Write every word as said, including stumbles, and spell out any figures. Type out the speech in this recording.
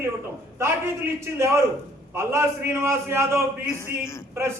ఇవ్వటం. తాకీదులు ఇచ్చింది ఎవరు? Palla Srinivas Yadav, BC press.